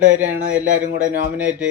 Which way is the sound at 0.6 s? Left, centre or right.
Right.